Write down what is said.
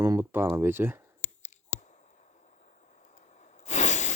Odpalam, wiecie?